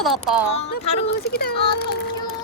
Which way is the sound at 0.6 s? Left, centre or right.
Left.